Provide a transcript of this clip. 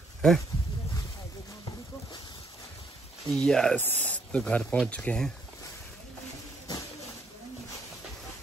हैं? यस, तो घर पहुंच चुके हैं।